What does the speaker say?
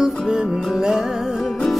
Been loved.